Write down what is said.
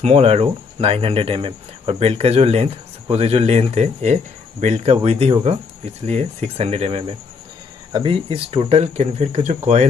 Small are वो 900 mm। और belt का जो लेंथ, सपोज ये जो लेंथ है ये बेल्ट का विड्थ ही होगा, इसलिए 600 mm है। अभी इस टोटल कन्वेयर का जो कॉयल।